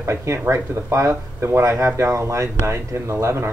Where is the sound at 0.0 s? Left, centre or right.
Right.